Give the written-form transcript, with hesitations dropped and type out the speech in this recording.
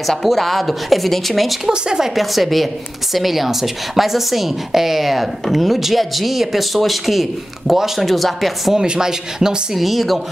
Apurado, evidentemente que você vai perceber semelhanças. Mas assim, no dia a dia, pessoas que gostam de usar perfumes, mas não se ligam.